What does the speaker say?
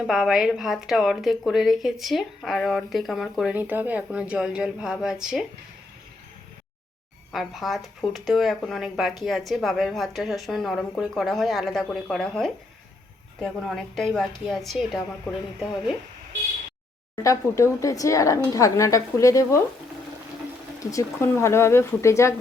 বাবাইয়ের ভাতটা অর্ধেক করে রেখেছে আর অর্ধেক আমার করে নিতে হবে। এখনও জল জল ভাব আছে, আর ভাত ফুটতেও এখন অনেক বাকি আছে। বাবাইয়ের ভাতটা সবসময় নরম করে করা হয়, আলাদা করে করা হয়, তো এখন অনেকটাই বাকি আছে, এটা আমার করে নিতে হবে। জলটা ফুটে উঠেছে আর আমি ঢাকনাটা খুলে দেব। কিছুক্ষণ ভালোভাবে ফুটে যাক।